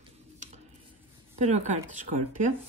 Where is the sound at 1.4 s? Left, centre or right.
Centre.